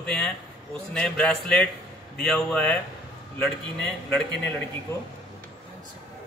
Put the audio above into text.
हैं, उसने ब्रेसलेट दिया हुआ है लड़की ने, लड़के ने लड़की को।